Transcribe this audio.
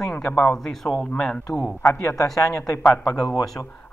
Think about this old man too. Apie tą senį taip pat pagalvosiu.